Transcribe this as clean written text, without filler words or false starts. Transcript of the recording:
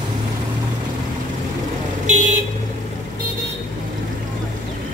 (no speech)